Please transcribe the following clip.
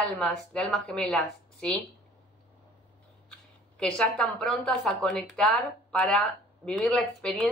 Almas, de almas gemelas, ¿sí? Que ya están prontas a conectar para vivir la experiencia.